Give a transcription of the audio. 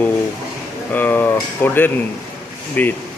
Golden Beach.